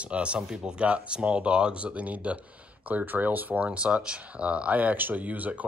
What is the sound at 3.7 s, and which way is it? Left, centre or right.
Speech, right.